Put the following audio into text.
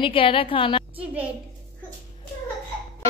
नहीं कह रहा खाना।